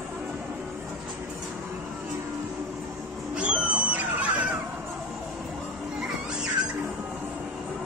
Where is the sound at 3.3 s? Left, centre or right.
Right.